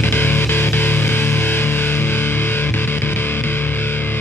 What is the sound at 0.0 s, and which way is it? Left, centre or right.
Music, left.